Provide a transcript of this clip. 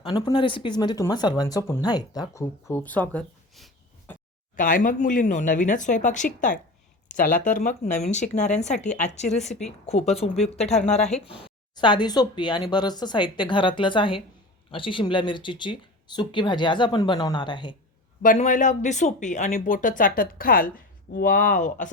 अन्नपूर्णा रेसिपीजमध्ये तुम्हा सर्वांचं पुन्हा एकदा खूप खूप स्वागत. काय मग मुलींनो, नवीनच स्वयंपाक शिकताय? चला तर मग नवीन शिकणाऱ्यांसाठी आजची रेसिपी खूपच उपयुक्त ठरणार आहे. साधी सोपी आणि बरंचसं साहित्य घरातलंच आहे अशी शिमला मिरचीची सुकी भाजी आज आपण बनवणार आहे. बनवायला अगदी सोपी आणि बोटं चाटत खाल, वाव असं.